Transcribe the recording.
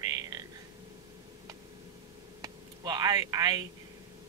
Well, I